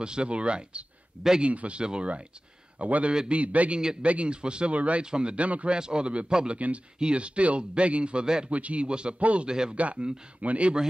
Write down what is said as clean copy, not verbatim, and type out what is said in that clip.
For civil rights, begging for civil rights. Whether it be begging for civil rights from the Democrats or the Republicans, he is still begging for that which he was supposed to have gotten when Abraham.